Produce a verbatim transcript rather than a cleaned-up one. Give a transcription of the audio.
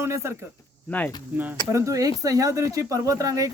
होण्यासारखं नाही. परंतु एक सह्याद्रीची पर्वतरांग एक.